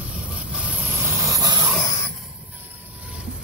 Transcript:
(no speech)